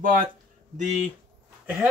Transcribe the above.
But the